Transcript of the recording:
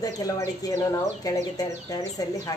ಕೆಲವು ಅಡಿಕೆಯನ್ನು ನಾವು ಕೆಳಗೆ ಟೆರೆಸಲ್ಲಿ.